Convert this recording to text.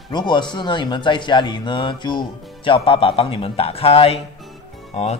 如果是呢，你们在家里呢，就叫爸爸帮你们打开。哦。